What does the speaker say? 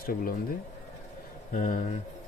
டேபிளில் வந்து.